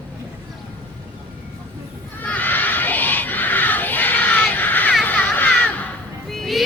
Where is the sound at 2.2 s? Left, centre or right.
Left.